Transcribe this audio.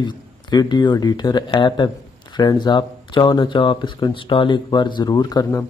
Video editor app है। Friends, आप चाहो ना चाहो आप इसको इंस्टॉल एक बार ज़रूर करना।